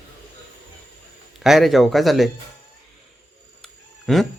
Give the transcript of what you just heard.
काय रे जाऊ, काय चाललंय? हं?